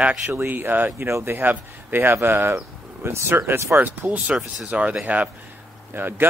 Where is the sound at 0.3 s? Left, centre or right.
Right.